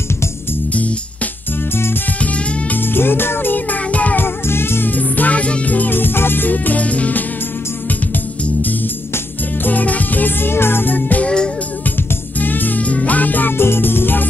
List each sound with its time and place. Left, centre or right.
0.7 s music: left
2.8 s music: left
4.2 s music: left
4.8 s music: left
5.9 s music: left
9.6 s music: left
10.4 s music: left
10.9 s music: left
11.2 s music: centre
12.4 s music: left
12.8 s music: left
13.6 s music: left